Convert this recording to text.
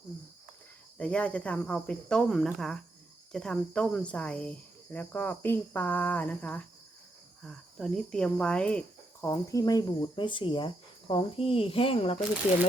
แต่ย่าจะทำเอาไปต้มนะคะ จะทำต้มใส่แล้วก็ปิ้งปลานะคะ ค่ะตอนนี้เตรียมไว้ของที่ไม่บูดไม่เสีย ของที่แห้งเราก็จะเตรียมไว้